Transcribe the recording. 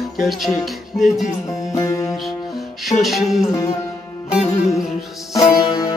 Gerçek nedir şaşırırsın.